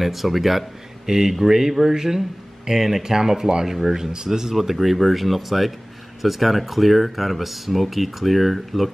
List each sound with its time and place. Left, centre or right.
0.0 s speech: centre
1.0 s speech: centre
4.6 s speech: centre